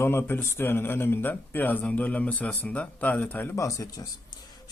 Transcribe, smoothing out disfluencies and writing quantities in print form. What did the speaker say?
Zona pellucida'nın öneminden birazdan döllenme sırasında daha detaylı bahsedeceğiz.